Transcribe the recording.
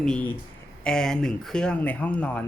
มีแอร์หนึ่งเครื่องในห้องนอน